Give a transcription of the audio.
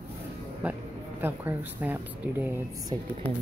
But Velcro, snaps, doodads, safety pins.